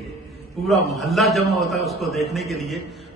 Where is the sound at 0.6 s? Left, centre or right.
Centre.